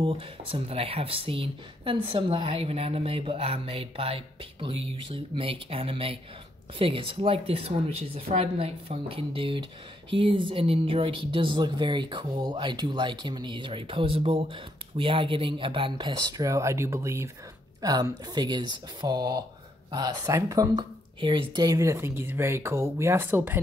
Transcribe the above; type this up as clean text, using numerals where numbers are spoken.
Some that I have seen, and some that are even anime but are made by people who usually make anime figures, like this one, which is the Friday Night Funkin' dude. He is an Nindroid. He does look very cool. I do like him, and he is very posable. We are getting a Banpresto, I do believe, figures for Cyberpunk. Here is David. I think he's very cool. We are still pending.